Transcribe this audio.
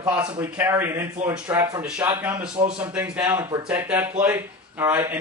Possibly carry an influence trap from the shotgun to slow some things down and protect that play. All right, and